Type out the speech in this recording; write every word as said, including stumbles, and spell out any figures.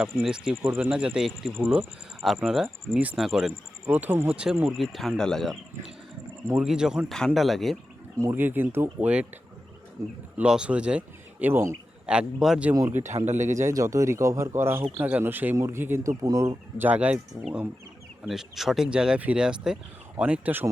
আপনি স্কিপ করবেন না, যাতে একটি ভুলও আপনারা মিস না করেন। প্রথম হচ্ছে মুরগির ঠান্ডা লাগা। মুরগি যখন ঠান্ডা লাগে, মুরগির কিন্তু ওয়েট লস হয়ে যায় এবং একবার যে মুরগি ঠান্ডা লেগে যায়, যতই রিকভার করা হোক না কেন, সেই মুরগি কিন্তু পুনর জায়গায়, মানে সঠিক জায়গায় ফিরে আসতে অনেকটা সময়।